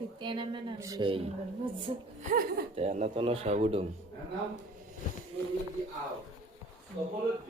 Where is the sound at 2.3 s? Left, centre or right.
Right.